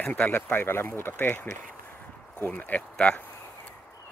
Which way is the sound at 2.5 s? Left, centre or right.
Left.